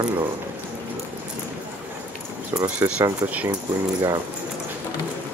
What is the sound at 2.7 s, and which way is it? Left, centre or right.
Speech, centre.